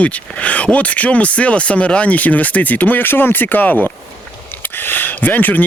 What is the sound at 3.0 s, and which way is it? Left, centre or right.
Speech, left.